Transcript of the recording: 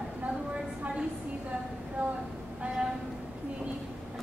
In other words, how do you see the PLIM community?